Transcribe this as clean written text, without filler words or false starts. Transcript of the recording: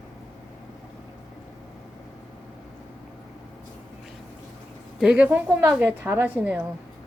되게 꼼꼼하게 잘하시네요.